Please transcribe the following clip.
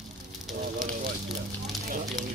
Oh, that's right, yeah.